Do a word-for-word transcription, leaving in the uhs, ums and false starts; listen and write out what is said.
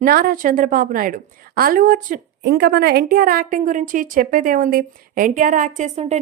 నారా చంద్రబాబు నాయుడు. అల్లు అర్జున్, ఇంకా మన ఎన్టీఆర్ యాక్టింగ్ గురించి చెప్పేదేముంది? ఎన్టీఆర్ యాక్ట్ చేస్తుంటే.